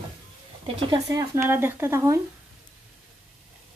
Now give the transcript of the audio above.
তে ঠিক আছে, আপনারা দেখতে থাকুন।